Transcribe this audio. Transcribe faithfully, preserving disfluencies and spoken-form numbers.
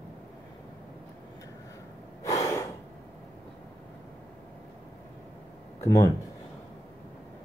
Come on.